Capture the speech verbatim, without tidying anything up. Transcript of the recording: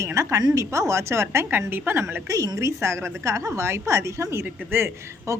கண்டிப்பாக watch அவர் time கண்டிப்பாக நம்மளுக்கு இன்க்ரீஸ் ஆகிறதுக்காக வாய்ப்பு அதிகம் இருக்குது. ஓகே.